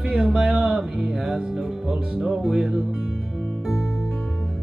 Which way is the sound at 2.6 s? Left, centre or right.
Centre.